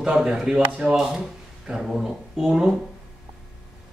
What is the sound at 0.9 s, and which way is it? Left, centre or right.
Speech, centre.